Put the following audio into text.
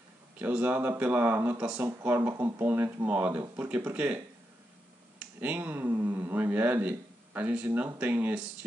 Que é usada pela notação Corba Component Model. Por quê? Porque em UML a gente não tem esse tipo.